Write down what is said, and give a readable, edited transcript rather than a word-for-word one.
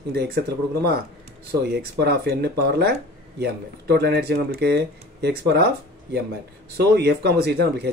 இந்த எக்ஸ் இடத்துல கொடுக்கணுமா? So X power of n பவரில் எம். டோட்டல் என்ன ஆயிடுச்சு நம்மளுக்கு? X power of mn. So f composite தான் நம்மளுக்கு.